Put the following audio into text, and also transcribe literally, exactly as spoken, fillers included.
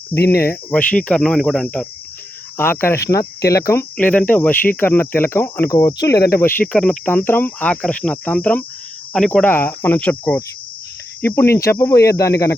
దీన్నే వశీకరణం అని కూడా అంటారు. ఆకర్షణ తిలకం లేదంటే వశీకరణ తిలకం అనుకోవచ్చు, లేదంటే వశీకరణ తంత్రం, ఆకర్షణ తంత్రం అని కూడా మనం చెప్పుకోవచ్చు. ఇప్పుడు నేను చెప్పబోయే దాన్ని కనుక.